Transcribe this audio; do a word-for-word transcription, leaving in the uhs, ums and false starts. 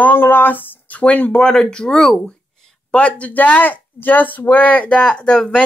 Long-lost twin brother Drew. But that just where that the